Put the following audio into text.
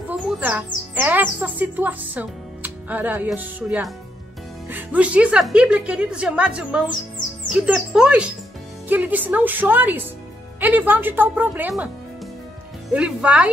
Vou mudar essa situação. Araia Surya. Nos diz a Bíblia, queridos e amados irmãos, que depois que ele disse não chores, ele vai onde está o problema. Ele vai.